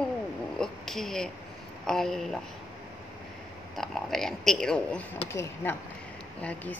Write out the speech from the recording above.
Okey. Allah. Tak mau tak cantik tu. Okey, now. Lagi.